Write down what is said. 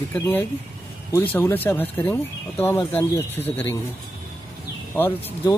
दिक्कत नहीं आएगी, पूरी सहूलत से आप हज करेंगे और तमाम अरकान भी अच्छे से करेंगे। और जो।